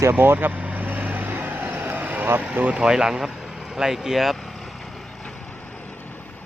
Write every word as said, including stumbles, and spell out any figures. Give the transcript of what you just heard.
สี่ยโบ๊ทครับ โอ้ครับดูถอยหลังครับ ไล่เกียร์ครับ